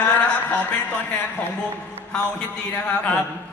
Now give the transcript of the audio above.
เลยนะครับ ขอเป็นตัวแทนของวงเฮาฮิตดีนะครับผม